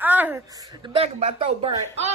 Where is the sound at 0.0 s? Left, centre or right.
Centre.